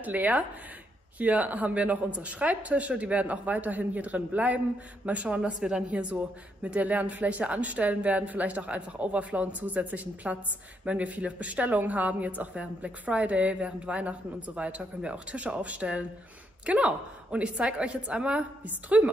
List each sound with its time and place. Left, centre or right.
0.0 s speech: right